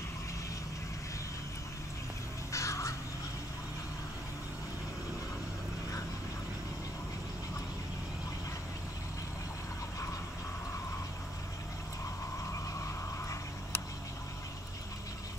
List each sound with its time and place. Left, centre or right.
2.5 s crow: left